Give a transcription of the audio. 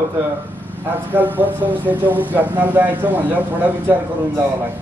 होतं. आजकाल पतसंस्थेच्या उद्घाटनाला जायचं म्हणल्यावर थोडा विचार करून जावा लागतो.